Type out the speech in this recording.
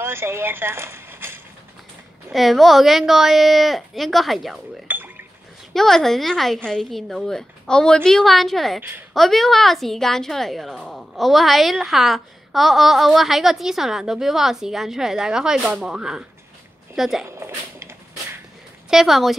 寫 yes 啊！不過我應該係有嘅，因為頭先係佢見到嘅，我會標翻出嚟，我會標翻個時間出嚟㗎咯。我會喺個資訊欄度標翻個時間出嚟，大家可以過去望下。多謝。車庫有冇？